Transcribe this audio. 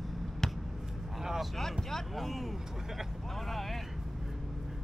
Chết, chết.